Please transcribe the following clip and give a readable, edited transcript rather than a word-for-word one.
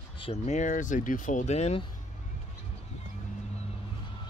Your mirrors, they do fold in.